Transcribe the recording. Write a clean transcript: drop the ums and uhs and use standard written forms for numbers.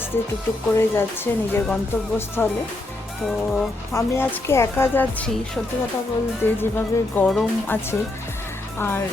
টুকটুক করে যাচ্ছে নিজের গন্তব্যস্থলে। তো আমি আজকে একা যাচ্ছি। সত্যি কথা বলতে যেভাবে গরম আছে আর।